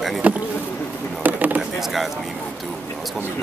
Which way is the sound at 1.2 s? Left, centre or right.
Right.